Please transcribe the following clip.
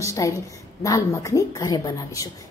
Style dal makhani ઘરે બનાવીશું.